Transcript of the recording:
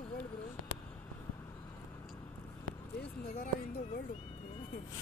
World, bro. Best nazara in the world, bro.